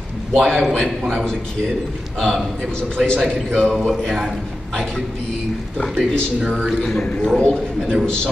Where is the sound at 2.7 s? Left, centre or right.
Centre.